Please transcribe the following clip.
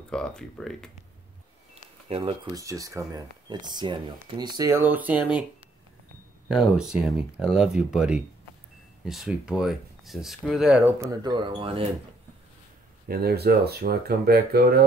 Coffee break. And look who's just come in. It's Samuel. Can you say hello, Sammy? Hello, Sammy. I love you, buddy. You sweet boy. He says, screw that. Open the door. I want in. And there's Else. You want to come back out,